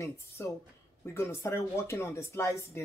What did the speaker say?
So we're going to start working on the slice. The